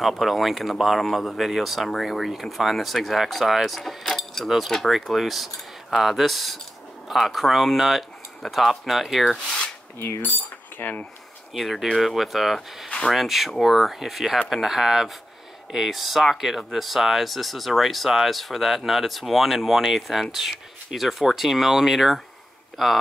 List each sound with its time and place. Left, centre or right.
0.0 s speech: centre
9.9 s mechanisms: left
10.3 s cutlery: left
11.5 s speech: centre